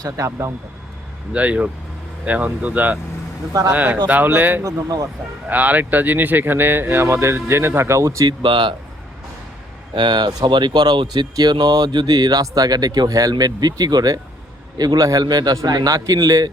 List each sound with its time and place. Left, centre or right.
0.0 s speech: right
1.3 s speech: centre
4.6 s a man's voice: right
5.5 s speech: right
8.3 s speech: right
9.9 s speech: right
13.3 s a man's voice: right